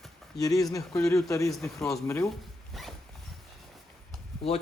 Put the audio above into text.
Є різних кольорів та різних розмірів. В лоті.